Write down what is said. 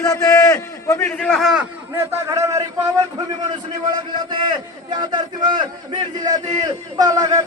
जाते व बीड जिल्हा हा नेता घडवणारी पावनभूमी म्हणून ओळखली जाते. त्या धर्तीवर बीड जिल्ह्यातील बालाघाट.